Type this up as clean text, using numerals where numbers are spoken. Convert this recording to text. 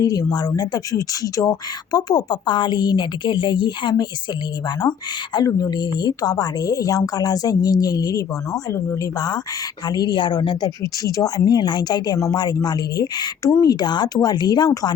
လေးတွေမှာတော့နံ့သာဖြူချီကြောပေါ့ပေါ့ပပလေးနဲ့တကယ်လက်ရေး handmade အစစ်လေးတွေပါနော်အဲ့လိုမျိုးလေးတွေသွားပါတယ်အရောင်ကာလာဆက်ညင်ညင်လေးတွေပေါ့နော်အဲ့လိုမျိုးလေးပါ။ဒါလေးတွေကတော့နံ့သာဖြူချီကြောအမြင့်လိုင်းကြိုက်တဲ့မမတွေညီမလေးတွေ2မီတာသူက4000ထွာ။